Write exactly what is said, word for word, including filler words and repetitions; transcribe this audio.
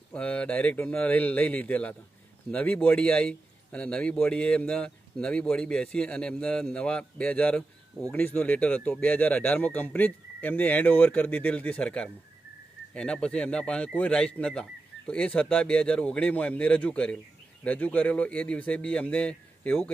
ડાયરેક્ટરના લઈ લીધેલા હતા. નવી બોડી આવી અને નવી બોડીએ એમને નવી બોડી બેસી અને એમને નવા બે હજાર ઓગણીસનો લેટર હતો, બે હજાર અઢારમાં કંપની જ એમને હેન્ડ ઓવર કરી દીધેલી હતી સરકારમાં. એના પછી એમના પાસે કોઈ રાઇટ્સ નહોતા, તો એ છતાં બે હજાર ઓગણીસમાં એમને રજૂ કરેલો રજૂ કરેલો એ દિવસે બી એમને એવું.